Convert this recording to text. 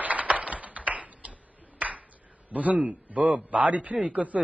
무슨 뭐 말이 필요 있겠어요?